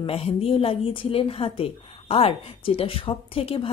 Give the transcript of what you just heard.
মেহেন্দিও লাগিয়েছিলেন হাতে। আর যেটা সব থেকে